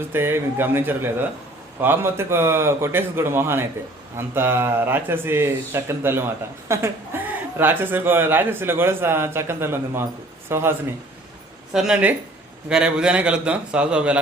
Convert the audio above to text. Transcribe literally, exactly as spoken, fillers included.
చూస్తే మీకు గమనించడం లేదు, కోపం మొత్తం కొ- కొట్టేసి కూడా మొహాన్ అయితే అంత రాక్షసి చక్కని తల్లి మాట. రాక్షసి రాక్షసిలో కూడా చ- చక్కని తల్లి ఉంది మాకు సుహాసిని. సరేనండి, ఇంకా రేపు ఉదయాన్నే కలుద్దాం. సాధుబాబు ఎలా.